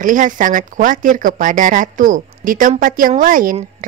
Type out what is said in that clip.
Terlihat sangat khawatir kepada Ratu. Di tempat yang lain,